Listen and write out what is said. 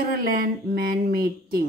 And man-made things.